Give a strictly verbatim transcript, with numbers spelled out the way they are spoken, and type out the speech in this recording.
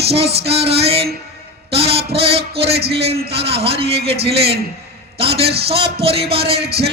সংস্কার আইন তারা প্রয়োগ করেছিলেন, তারা হারিয়ে গেছিলেন। তাদের সব পরিবারের ছেলে।